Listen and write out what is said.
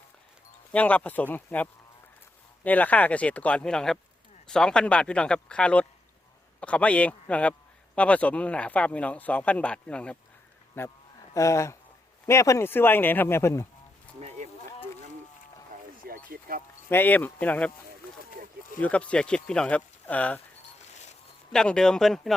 ยังรับผสมนะครับ ในราคาเกษตรกรพี่น้องครับ2,000 บาทพี่น้องครับค่ารถ เขามาเองพี่น้องครับ มาผสมหนาฟาร์มพี่น้อง2,000 บาทพี่น้องครับ นะครับ แม่เพิ่นซื้อว่าอย่างไรครับแม่เพิ่น แม่เอ็มครับอยู่น้ำ เสียคิดครับ แม่เอ็มพี่น้องครับ อยู่กับเสียคิด อยู่กับเสียคิดพี่น้องครับ ดั้งเดิมเพิ่นพี่น้อง